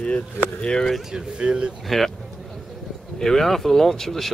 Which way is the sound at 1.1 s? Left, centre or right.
Right.